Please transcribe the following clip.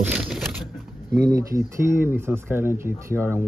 Mini GT, Nissan Skyline GTR, and